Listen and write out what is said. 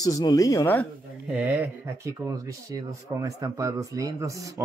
No linho, né? É, aqui com os vestidos com estampados lindos.